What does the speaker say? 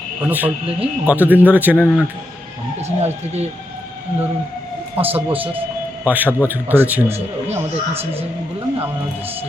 কোনো ফল প্লে নেই। কতদিন ধরে চেনেন ওনাকে? ওনাকে চিনি আজ থেকে ধরুন 5-7 বছর। 5-7 বছর ধরে চেনেন। উনি আমাদের এখানে সিটিজেন বললাম না, আমার।